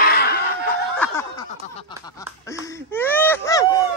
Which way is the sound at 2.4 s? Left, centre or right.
Centre.